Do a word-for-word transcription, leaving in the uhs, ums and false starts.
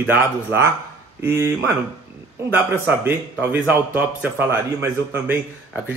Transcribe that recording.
Cuidados lá. E, mano, não dá pra saber. Talvez a autópsia falaria, mas eu também acredito.